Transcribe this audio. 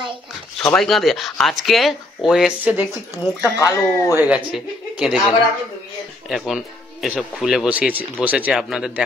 সবাই কাঁদে। আজকে ও এসছে, দেখছি মুখটা কালো হয়ে গেছে কেঁদে কেঁদে। এখন এসব খুলে বসেছে আপনাদের।